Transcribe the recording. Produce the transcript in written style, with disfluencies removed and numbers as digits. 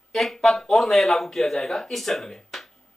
एक पद और नया लागू किया जाएगा इस चरण में।